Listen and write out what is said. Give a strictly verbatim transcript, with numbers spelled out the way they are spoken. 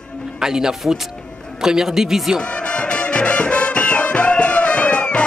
En Linafoot, première division.